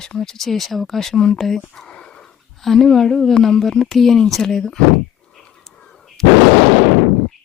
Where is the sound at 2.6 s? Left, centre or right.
Centre.